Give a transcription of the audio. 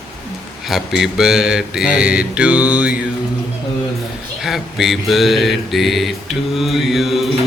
Happy birthday to you. Happy birthday to you.